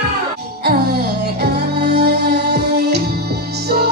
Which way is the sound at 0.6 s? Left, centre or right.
Right.